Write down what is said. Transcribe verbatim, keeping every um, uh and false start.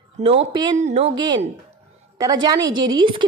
No pain no gain. তারা জানে যে রিস্ক।